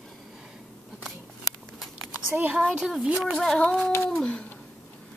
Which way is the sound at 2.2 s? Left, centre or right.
Right.